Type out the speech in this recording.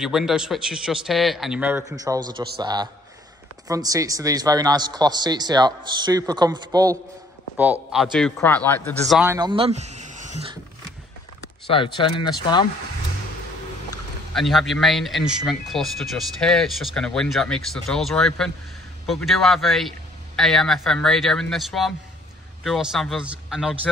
Your window switch is just here and your mirror controls are just there. The front seats are these very nice cloth seats. They are super comfortable, but I do quite like the design on them. So turning this one on, and you have your main instrument cluster just here. It's just going to whinge at me because the doors are open. But we do have a AM/FM radio in this one. We do also have an auxiliary.